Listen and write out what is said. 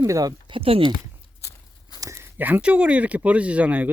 패턴이 양쪽으로 이렇게 벌어지잖아요.